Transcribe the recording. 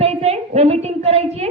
प्यायचंय, vomiting करायची.